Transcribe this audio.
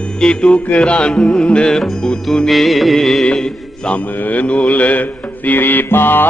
ඉටු කරන්න පුතුනේ සමනොල සිරිපා.